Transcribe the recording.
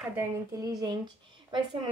Caderno inteligente. Vai ser